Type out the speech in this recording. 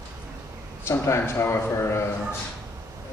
Sometimes, however,